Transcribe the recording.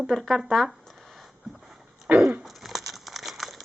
Super karta.